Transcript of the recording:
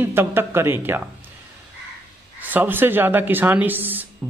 तब तक करें क्या? सबसे ज्यादा किसान इस